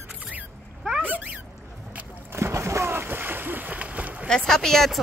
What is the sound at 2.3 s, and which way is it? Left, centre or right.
Splash, right.